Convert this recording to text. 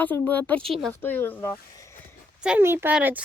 Тут буде причина, хто його знає. Це мій перець.